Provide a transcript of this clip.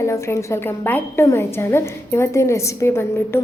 Hello friends, welcome back to my channel. ಇವತ್ತಿನ recipe ಬಂದುಬಿಟ್ಟು.